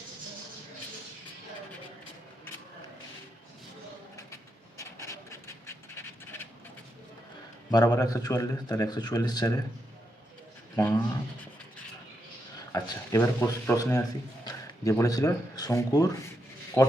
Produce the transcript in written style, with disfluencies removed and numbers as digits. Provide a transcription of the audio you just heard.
12 12 144, তাহলে 144 চারে 5। আচ্ছা, এবার প্রশ্নে আসি, যে বলেছিল শঙ্কুর।